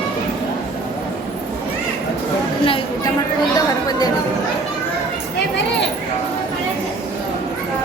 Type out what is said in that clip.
ನಾವೀಗ ಊಟ ಮಾಡ್ಕೊಂಡ ಹೊರಗೆ ಬಂದೇವ್ರಿ.